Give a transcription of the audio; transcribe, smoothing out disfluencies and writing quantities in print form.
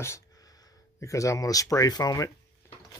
because I'm going to spray foam it.